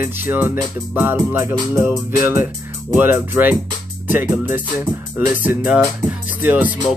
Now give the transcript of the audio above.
Chilling at the bottom like a little villain. What up, Drake? Take a listen, listen up. Still smoking.